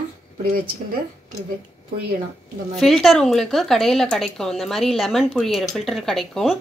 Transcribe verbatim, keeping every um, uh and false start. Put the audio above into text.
இப்படி வச்சுக்கிட்டு இப்படி புழியணும். இந்த மாதிரி ஃபில்டர் உங்களுக்கு கடையில் கிடைக்கும். இந்த மாதிரி லெமன் புழியிற ஃபில்டர் கிடைக்கும்.